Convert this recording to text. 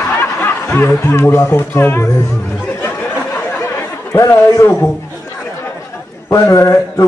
Ti mũndũ akũgana ũguo ũreciria. We nawe Irũngũ, we nĩwe rĩu.